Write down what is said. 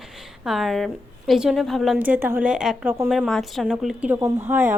আর এই জন্য ভাবলাম যে তাহলে এক রকমের মাছ রান্না করলে কীরকম হয়।